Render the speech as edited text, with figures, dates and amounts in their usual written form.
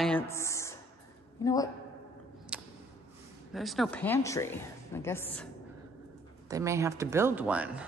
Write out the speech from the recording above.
You know what? There's no pantry. I guess they may have to build one.